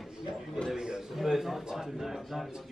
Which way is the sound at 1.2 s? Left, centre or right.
Centre.